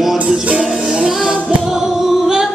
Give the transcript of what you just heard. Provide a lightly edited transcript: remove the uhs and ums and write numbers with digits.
One dispatch.